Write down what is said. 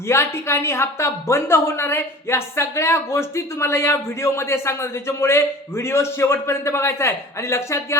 या ठिकाणी हप्ता बंद होणार आहे. या सगळ्या गोष्टी तुम्हाला या व्हिडिओमध्ये सांगणार, त्याच्यामुळे व्हिडिओ शेवटपर्यंत बघायचा आहे. आणि लक्षात घ्या.